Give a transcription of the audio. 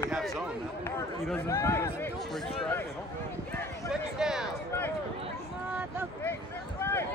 We have zone, man. He doesn't break stride at all. Down.